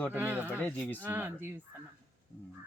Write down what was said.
తోట మీద పడే జీవిస్తున్నారు. జీవిస్తున్నాం.